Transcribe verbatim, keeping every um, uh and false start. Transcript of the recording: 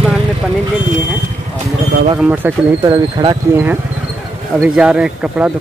महल में पनीर ले लिए हैं और मेरे बाबा का मोटरसाइकिल यहीं पर अभी खड़ा किए हैं। अभी जा रहे हैं कपड़ा।